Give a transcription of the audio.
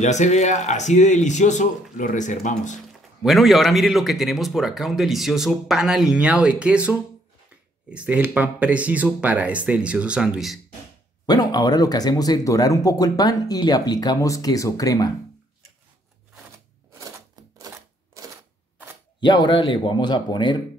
Ya se vea así de delicioso, lo reservamos. Bueno, y ahora miren lo que tenemos por acá, un delicioso pan aliñado de queso. Este es el pan preciso para este delicioso sándwich. Bueno, ahora lo que hacemos es dorar un poco el pan y le aplicamos queso crema. Y ahora le vamos a poner